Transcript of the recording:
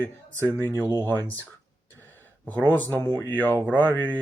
Це нині Луганськ, Грозному і Авравірі.